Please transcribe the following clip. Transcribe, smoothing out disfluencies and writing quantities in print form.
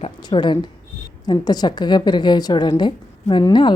చూడండి ఎంత చక్కగా పెరిగాయి చూడండి. ఇవన్నీ.